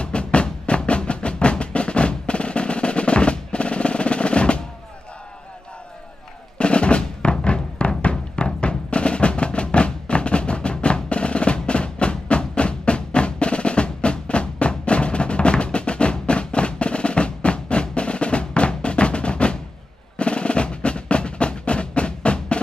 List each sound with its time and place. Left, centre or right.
0.0 s music: left
6.6 s music: left